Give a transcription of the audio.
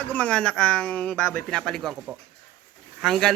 Bago manganak ang baboy, pinapaliguan ko po. Hanggang